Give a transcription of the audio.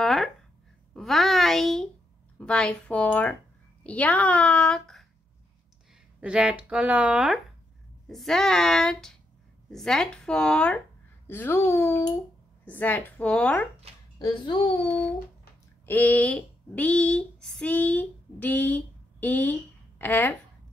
Y, Y for yak. Red color. Z, Z for zoo, Z for zoo. A, B, C, D, E, F.